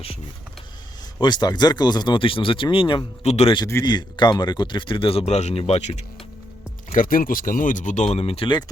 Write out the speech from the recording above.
Ось так, дзеркало з автоматичним затемнінням. Тут, до речі, дві камери, котрі в 3D зображенні бачать картинку, сканують з вбудованим інтелектом.